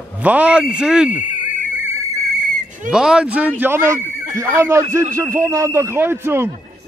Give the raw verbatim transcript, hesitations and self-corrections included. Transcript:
Wahnsinn! Wahnsinn! Die anderen, die anderen sind schon vorne an der Kreuzung.